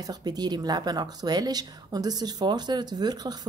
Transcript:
Einfach bei dir im Leben aktuell ist. Und es erfordert wirklich von